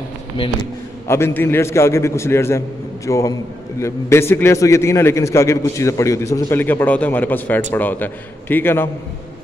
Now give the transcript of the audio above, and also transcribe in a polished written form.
Mainly. अब इन तीन layers के आगे भी कुछ लेयर्स हैं जो हम बेसिक लेयर्स तो ये तीन है, लेकिन इसके आगे भी कुछ चीज़ें पड़ी होती है। सबसे पहले क्या पड़ा होता है हमारे पास? फैट पड़ा होता है, ठीक है ना।